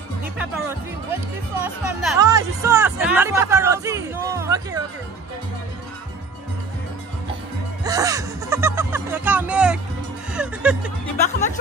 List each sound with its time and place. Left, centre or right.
1.6 s speech: centre
7.8 s music: centre
10.3 s speech: centre
11.2 s speech: centre